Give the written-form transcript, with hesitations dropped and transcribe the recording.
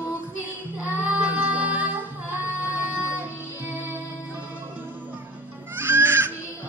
Bóg mi daje. Bóg mi.